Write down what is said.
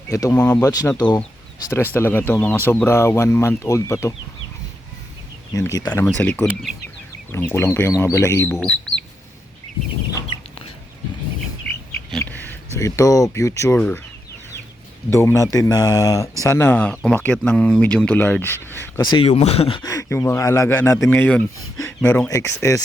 Itong mga batch na to, stress talaga to. Mga sobra 1 month old pa to. Yan, kita naman sa likod. Kulang-kulang pa yung mga balahibo. Yan. So ito, future dome natin na sana umakyat ng medium to large. Kasi yung mga alaga natin ngayon, merong XS.